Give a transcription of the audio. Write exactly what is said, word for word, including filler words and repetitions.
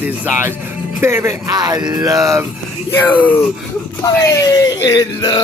Desires. Baby, I love you. Please love.